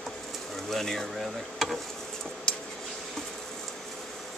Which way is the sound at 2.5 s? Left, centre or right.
Centre.